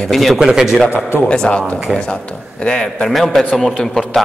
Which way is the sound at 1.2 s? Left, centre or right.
Left.